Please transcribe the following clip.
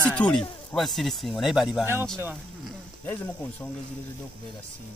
Situli kuba siri single, naye bali bangi. Naye zimu ku nsonga ezireetedde okubeera single.